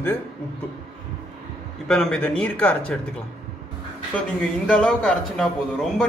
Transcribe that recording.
உப்பு. இப்போ நம்ம இதை நீருக்கு அரைச்சி எடுத்துக்கலாம். ஸோ நீங்கள் இந்த அளவுக்கு அரைச்சினா போதும், ரொம்ப.